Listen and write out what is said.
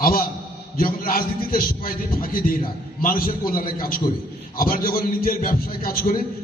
আবার যখন রাজনীতিতে সময় দিই, ফাঁকি দিই না, মানুষের কল্যাণে কাজ করি। আবার যখন নিজের ব্যবসায় কাজ করি,